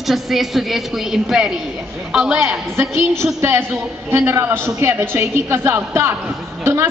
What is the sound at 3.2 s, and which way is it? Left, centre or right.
A woman's voice, right.